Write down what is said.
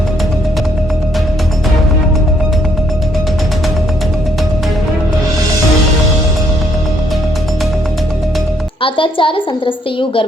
ಅತ್ಯಾಚಾರ ಸಂತ್ರಸ್ತೆಯು.